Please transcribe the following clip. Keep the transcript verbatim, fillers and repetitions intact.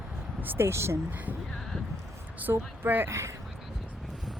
Station. Super.